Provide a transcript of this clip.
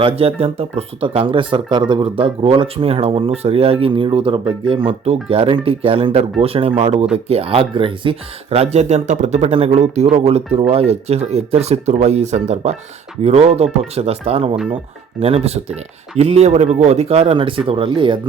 ರಾಜ್ಯಾದ್ಯಂತ ಪ್ರಸ್ತುತ ಕಾಂಗ್ರೆಸ್ ಸರ್ಕಾರದ ವಿರುದ್ಧ ಗೃಹಲಕ್ಷ್ಮಿ ಹಣವನ್ನು ಸರಿಯಾಗಿ ನೀಡುವುದರ ಬಗ್ಗೆ ಮತ್ತು ಗ್ಯಾರಂಟಿ ಕ್ಯಾಲೆಂಡರ್ ಘೋಷಣೆ ಮಾಡುವುದಕ್ಕೆ ಆಗ್ರಹಿಸಿ ರಾಜ್ಯಾದ್ಯಂತ ಪ್ರತಿಭಟನೆಗಳು ತೀವ್ರಗೊಳ್ಳುತ್ತಿರುವ ಎಚ್ಚರಿಸುತ್ತಿರುವ ಈ ಸಂದರ್ಭ ವಿರೋಧ ಪಕ್ಷದ ಸ್ಥಾನವನ್ನು ನೆನಪಿಸುತ್ತಿದೆ. ಇಲ್ಲಿಯವರೆಗೂ ಅಧಿಕಾರ ನಡೆಸಿದವರಲ್ಲಿ.